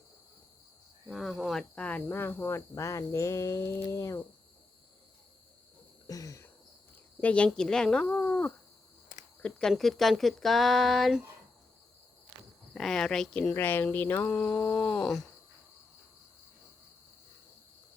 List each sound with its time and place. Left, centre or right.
1.0 s speech: centre
1.7 s speech: centre
2.0 s speech: left
2.7 s speech: left
6.1 s a sound: left
7.2 s speech: centre
9.4 s speech: centre
12.7 s speech: centre
13.5 s speech: left
14.9 s speech: centre